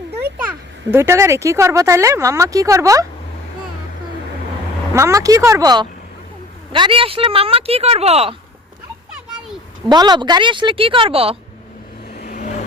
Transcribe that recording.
দুইটা গাড়ি। কি করব তাইলে মাম্মা? কি করব মাম্মা? কি করব? গাড়ি আসলে মাম্মা কি করব বলো? গাড়ি আসলে কি করব?